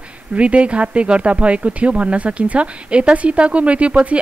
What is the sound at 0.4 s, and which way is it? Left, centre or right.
Speech, right.